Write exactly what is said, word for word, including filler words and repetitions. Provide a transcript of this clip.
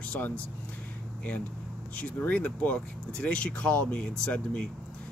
sons, and she's been reading the book, and today she called me and said to me,